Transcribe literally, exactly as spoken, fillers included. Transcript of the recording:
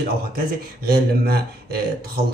أو هكذا، غير لما آه، تخلص.